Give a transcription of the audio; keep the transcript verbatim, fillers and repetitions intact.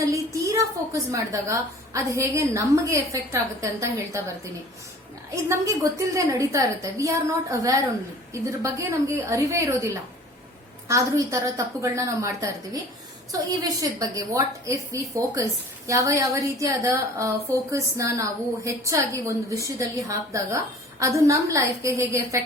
ತೀರಾ ಫೋಕಸ್ ಮಾಡಿದಾಗ ಅದು ಹೇಗೆ ನಮಗೆ ಎಫೆಕ್ಟ್ ಆಗುತ್ತೆ ಅಂತ ಹೇಳ್ತಾ ಬರ್ತೀನಿ. ಇದು ನಮ್ಗೆ ಗೊತ್ತಿಲ್ಲದೆ ನಡೀತಾ ಇರುತ್ತೆ. We are not aware only. ಇದ್ರ ಬಗ್ಗೆ ನಮ್ಗೆ ಅರಿವೇ ಇರೋದಿಲ್ಲ. ಆದ್ರೂ ಈ ತರ ತಪ್ಪುಗಳನ್ನ ನಾವು ಮಾಡ್ತಾ ಇರ್ತೀವಿ. ಸೊ ಈ ವಿಷಯದ ಬಗ್ಗೆ, what if we focus, ಯಾವ ಯಾವ ರೀತಿಯಾದ ಫೋಕಸ್ ನ ನಾವು ಹೆಚ್ಚಾಗಿ ಒಂದು ವಿಷಯದಲ್ಲಿ ಹಾಕಿದಾಗ ಅದು ನಮ್ ಲೈಫ್ಗೆ ಹೇಗೆ ಎಫೆಕ್ಟ್.